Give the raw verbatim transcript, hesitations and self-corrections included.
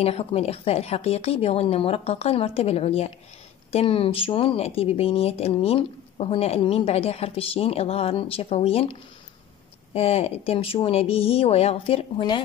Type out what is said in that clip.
حكم الإخفاء الحقيقي بغنة مرققة المرتبة العليا. تمشون، نأتي ببينية الميم، وهنا الميم بعدها حرف الشين إظهارا شفويا. آه، تمشون به ويغفر، هنا.